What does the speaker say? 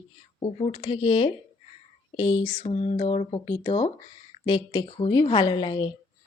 উপর থেকে এই সুন্দর প্রকৃত দেখতে খুবই ভালো লাগে।